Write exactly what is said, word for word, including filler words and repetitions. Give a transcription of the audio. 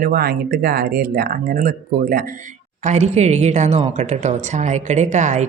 വാങ്ങിയിട്ട് കാര്യമില്ല, അങ്ങനെ നിൽക്കൂല. അരി കഴുകിയിടാൻ നോക്കട്ടെ കേട്ടോ. ചായക്കടിയൊക്കെ ആയി.